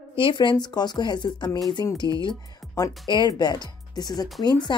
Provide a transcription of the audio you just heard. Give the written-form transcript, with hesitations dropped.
Hey friends, Costco has this amazing deal on airbed. This is a queen size.